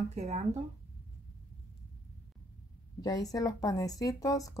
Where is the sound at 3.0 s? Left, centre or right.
Centre.